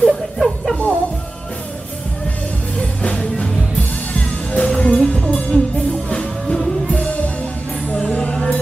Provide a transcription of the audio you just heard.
แล้วก็จุกจมูก ขอให้โชคดีนะลูกนะ